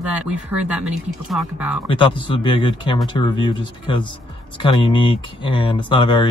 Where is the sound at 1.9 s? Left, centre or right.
Centre.